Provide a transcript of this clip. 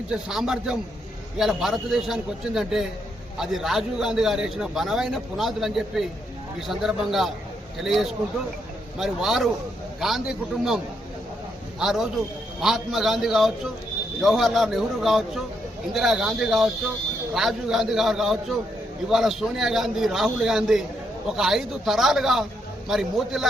సామర్థ్యం ఇవాళ భారతదేశానికి వచ్చిందంటే అది రాజీవ్ గాంధీ గారు వేసిన బలమైన పునాదులు అని చెప్పి ఈ సందర్భంగా తెలియజేసుకుంటూ, మరి వారు గాంధీ కుటుంబం ఆ రోజు మహాత్మా గాంధీ కావచ్చు, జవహర్లాల్ నెహ్రూ కావచ్చు, ఇందిరా గాంధీ కావచ్చు, రాజీవ్ గాంధీ గారు కావచ్చు, ఇవాళ సోనియా గాంధీ, రాహుల్ గాంధీ ఒక 5 తరాలుగా మరి మోతీలాల్.